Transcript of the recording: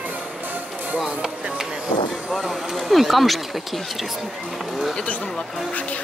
Ну, и камушки какие интересные. Я тоже думала камушки.